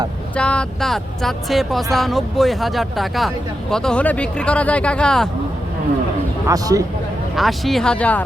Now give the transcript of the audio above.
চার দাঁত, চাচ্ছে 95,000 টাকা। কত হলে বিক্রি করা যায় কাকা? 80। 80,000।